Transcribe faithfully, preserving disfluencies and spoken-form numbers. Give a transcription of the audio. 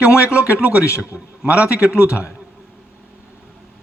કે હું એકલો કેટલું કરી શકું, મારાથી કેટલું થાય.